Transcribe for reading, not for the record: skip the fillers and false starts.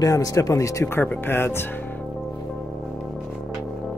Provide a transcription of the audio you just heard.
Down and step on these two carpet pads.